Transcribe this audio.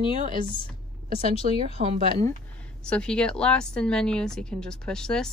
Menu is essentially your home button. So if you get lost in menus, you can just push this.